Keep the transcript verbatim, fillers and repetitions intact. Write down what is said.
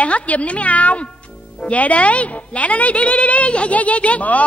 Hết giùm đi mấy ông. Về đi, lẹ lên đi, đi đi đi đi, về về về về.